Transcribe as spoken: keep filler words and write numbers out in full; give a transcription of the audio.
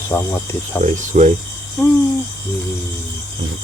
สองงวดติดครับ สวยสวย อืม อืม